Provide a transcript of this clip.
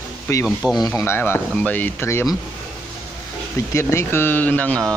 ពីរបំពង់ផងដែរបាទដើម្បីត្រៀមតិចទៀតនេះគឺនឹង។